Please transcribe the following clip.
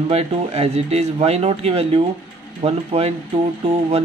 By 2 as it is, y naught की value 1.221।